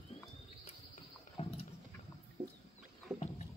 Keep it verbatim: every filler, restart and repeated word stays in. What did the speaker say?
(no speech)